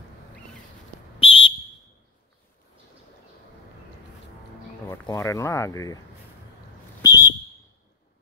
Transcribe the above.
Lewat kemarin lagi ya.